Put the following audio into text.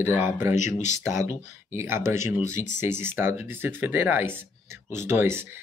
Federal abrange no estado e abrange nos 26 estados e distritos federais. Os dois.